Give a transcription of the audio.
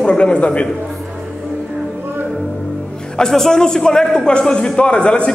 Problemas da vida. As pessoas não se conectam com as tuas vitórias, elas se